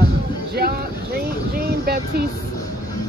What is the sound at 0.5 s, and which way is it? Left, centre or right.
Speech, right.